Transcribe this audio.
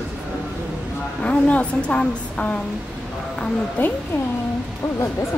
I don't know. Sometimes I'm thinking, oh, look, this one.